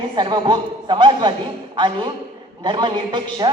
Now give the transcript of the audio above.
सार्वभौम, समाजवादी आणि धर्मनिरपेक्ष.